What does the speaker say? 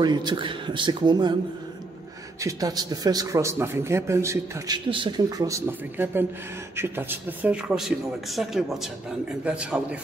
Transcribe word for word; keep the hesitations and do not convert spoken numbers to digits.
You took a sick woman. She touched the first cross, nothing happened. She touched the second cross, nothing happened. She touched the third cross, you know exactly what's happened. And that's how they